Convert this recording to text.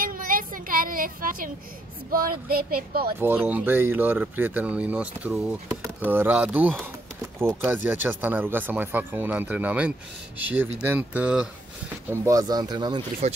Filmuleț în care le facem zbor de pe pod. Porumbeilor prietenului nostru Radu. Cu ocazia aceasta ne-a rugat să mai facă un antrenament și evident în baza antrenamentului facem.